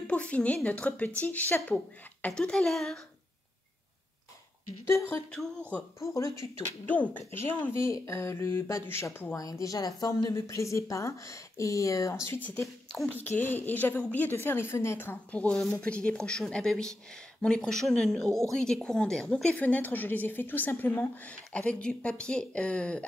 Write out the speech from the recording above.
Peaufiner notre petit chapeau. À tout à l'heure. De retour pour le tuto. Donc, j'ai enlevé le bas du chapeau, hein. Déjà, la forme ne me plaisait pas. Et ensuite, c'était compliqué. Et j'avais oublié de faire les fenêtres, hein, pour mon petit leprechaun. Ah ben oui, mon leprechaun aurait eu des courants d'air. Donc, les fenêtres, je les ai fait tout simplement avec du papier.